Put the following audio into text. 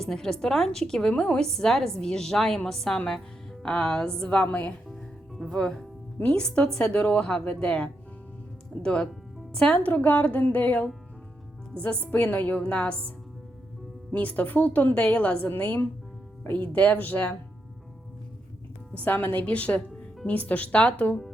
Різних ресторанчиків. І ми ось зараз в'їжджаємо саме з вами в місто. Це дорога веде до центру Гардендейл. За спиною в нас місто Фултондейл, а за ним йде вже саме найбільше місто штату.